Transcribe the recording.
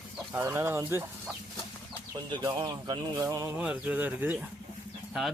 அதனால் வந்து கொஞ்சம் கவனம், கண்ணும் கவனமாக இருக்கிறதா இருக்குது.